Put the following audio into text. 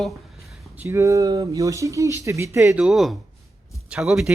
지금 요 sinking sheet 밑에도 작업이 돼.